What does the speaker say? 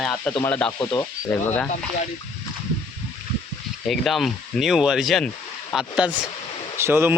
आता तुम्हाला दाखवतो. हे बघा, एकदम न्यू व्हर्जन, आत्ताच शोरूम.